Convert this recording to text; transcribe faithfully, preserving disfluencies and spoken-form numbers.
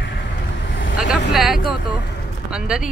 अगर फ्लैग हो तो अंदर ही।